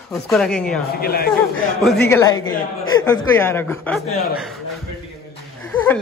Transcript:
उसको रखेंगे यहाँ, उसी के लायक है, उसको यहाँ रखो। उसको यहाँ रखो।